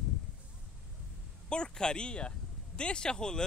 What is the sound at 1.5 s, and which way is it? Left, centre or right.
Speech, left.